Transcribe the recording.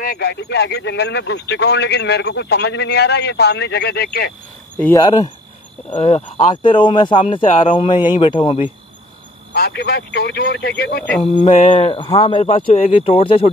मैं गाड़ी के आगे जंगल में घुस चुका हूँ, लेकिन मेरे को कुछ समझ में नहीं आ रहा ये सामने जगह देख के। यार आते रहो, मैं सामने से आ रहा हूँ, मैं यहीं बैठा हूँ अभी। आपके पास टॉर्च वॉर्च है क्या कुछ? मैं हाँ, मेरे पास जो एक टॉर्च है छोटी।